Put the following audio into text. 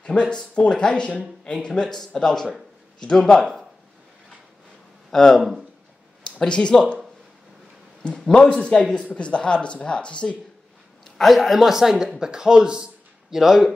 Commits fornication and commits adultery. She's doing both. But he says, look, Moses gave you this because of the hardness of hearts. You see, am I saying that because, you know,